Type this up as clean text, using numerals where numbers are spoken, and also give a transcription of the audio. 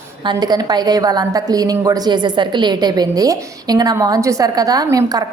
అందుకని పైగా ఇవాళ అంతా క్లీనింగ్ కూడా చేసేసరికి లేట్ అయిపోయింది. ఇంకా నా మొహం చూసారు కదా, మేము కరెక్ట్.